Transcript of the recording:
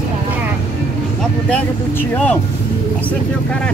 Na bodega do Tião. Acertei o cara.